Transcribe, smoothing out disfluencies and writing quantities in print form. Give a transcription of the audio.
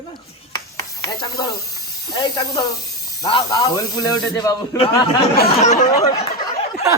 এই চাকু ধরো, এই চাকু ধরো, দাও দাও। ফুল ফুলে উঠেছে বাবু।